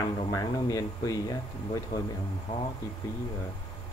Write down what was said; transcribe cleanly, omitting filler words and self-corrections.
រ៉ូម៉ាំងនោះមាន2 ទី1ធ្វើមានចំហ ទី2។